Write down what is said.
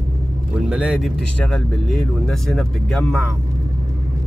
والملاهي دي بتشتغل بالليل، والناس هنا بتتجمع.